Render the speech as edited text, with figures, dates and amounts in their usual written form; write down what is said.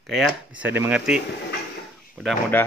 Oke ya, bisa dimengerti. Mudah-mudahan.